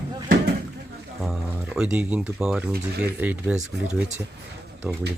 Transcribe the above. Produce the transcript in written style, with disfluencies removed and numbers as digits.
আর ওইদিকে কিন্তু পাওয়ার মিউজিকের 8 ব্যাসগুলি রয়েছে, তো ওগুলি।